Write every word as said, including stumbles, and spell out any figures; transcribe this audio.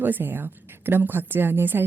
보세요. 그럼 곽지연의 살.